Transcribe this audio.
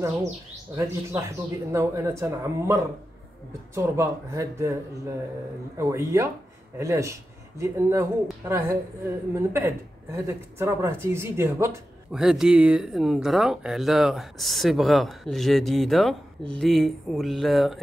انه غادي تلاحظوا بانه أنا تنعمر بالتربه هاد الأوعية. علاش؟ لأنه راه من بعد هذاك التراب راه تيزيد يهبط. وهذه نظره على الصبغه الجديدة اللي ولا.